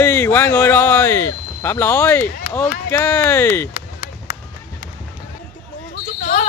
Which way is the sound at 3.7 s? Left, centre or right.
Left.